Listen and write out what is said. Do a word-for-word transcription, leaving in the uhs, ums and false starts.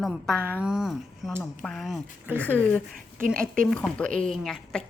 ขนมปังรอขนมปัง ก็คือกินไอติมของตัวเองไงแต่